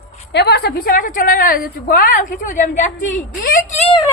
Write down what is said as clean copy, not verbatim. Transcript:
এ বর্ষা পিসে বাসা চলে গেল, বল কিছু যে আমি যাচ্ছি। কি?